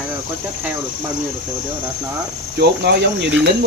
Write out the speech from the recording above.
Có chết heo được bao nhiêu được đó. Chú Út nói giống như đi lính.